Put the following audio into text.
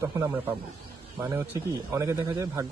তখন আমরা পাবো। মানে হচ্ছে কি, অনেকে দেখা যায় ভাগ্য।